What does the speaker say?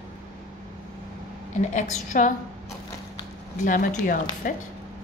An extra glamour to your outfit.